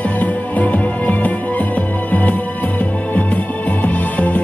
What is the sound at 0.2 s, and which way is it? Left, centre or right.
Music, left.